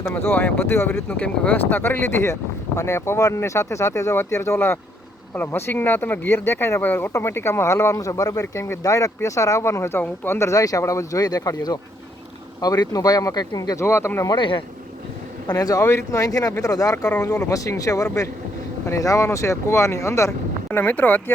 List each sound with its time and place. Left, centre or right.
0.1 s speech: left
1.0 s speech: left
10.6 s speech: left
13.7 s speech: left
15.5 s speech: left
15.8 s speech: left
20.7 s speech: left